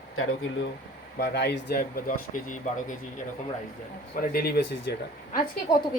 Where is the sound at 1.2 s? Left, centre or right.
Left.